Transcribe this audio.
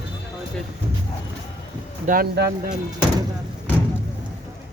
Okay, done done done.